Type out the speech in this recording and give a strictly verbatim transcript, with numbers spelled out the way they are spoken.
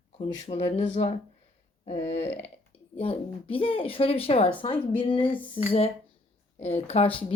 Konuşmalarınız var. Ee, yani bir de şöyle bir şey var. Sanki birinin size e, karşı bir